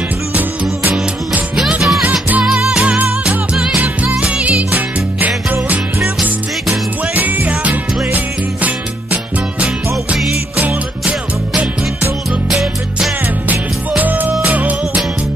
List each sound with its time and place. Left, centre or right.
1.8 s music: centre
3.8 s music: right
12.4 s music: centre
13.5 s music: right